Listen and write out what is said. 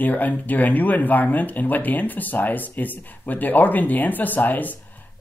They're a new environment, and what they emphasize is what the organ they emphasize.